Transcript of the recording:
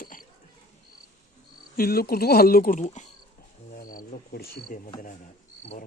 ಇಲ್ಲೂ ಕುಡ್ದ್ವು, ಅಲ್ಲೂ ಕುಡ್ದ್ವು. ನಾನು ಅಲ್ಲೂ ಕೊಡಿಸಿದ್ದೆ ಮಧ್ಯಾಹ್ನ.